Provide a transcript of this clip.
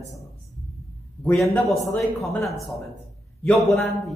صداست. گوینده با صدای کاملا ثابت یا بلند.